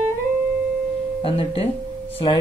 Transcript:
എന്നിട്ട് സ്ലൈഡ്.